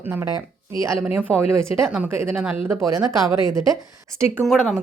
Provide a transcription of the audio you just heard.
നമ്മുടെ ഈ aluminium foil വെച്ചിട്ട് നമുക്ക് ഇതിനെ നല്ലതുപോലെ ഒന്ന് കവർ ചെയ്തിട്ട് സ്റ്റിക്കും കൂടെ നമുക്ക്.